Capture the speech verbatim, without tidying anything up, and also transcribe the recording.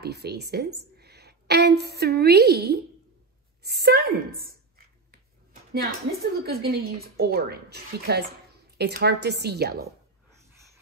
Faces and three suns. Now, Mister Luca's gonna use orange because it's hard to see yellow.